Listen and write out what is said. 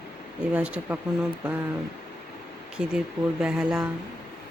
এই বাসটা কখনো খিদিরপুর, বেহালা।